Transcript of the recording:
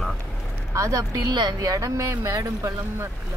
அது அப்படி இல்ல, இந்த இடமே மேடும் பள்ளமா இருக்குல்ல.